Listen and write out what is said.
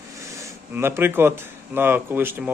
Наприклад, на колишньому